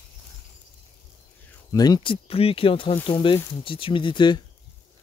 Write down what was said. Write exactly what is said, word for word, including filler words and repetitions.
On a une petite pluie qui est en train de tomber, une petite humidité.